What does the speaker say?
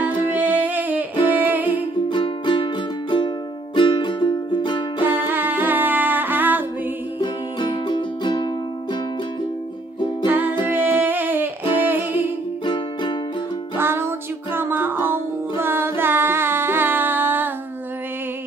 Valerie, Valerie, Valerie, why don't you come on over, Valerie?